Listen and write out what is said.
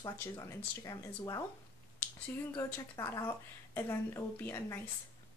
Swatches on Instagram as well. So you can go check that out, and then it will be a nice